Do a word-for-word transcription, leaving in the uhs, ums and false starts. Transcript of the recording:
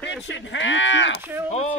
In half! Oh.